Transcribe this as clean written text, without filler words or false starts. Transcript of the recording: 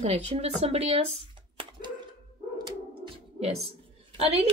Connection with somebody else? Yes. I really